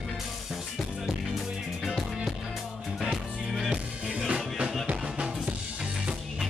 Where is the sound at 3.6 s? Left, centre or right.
Right.